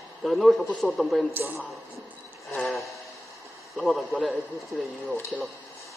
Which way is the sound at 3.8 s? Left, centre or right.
Centre.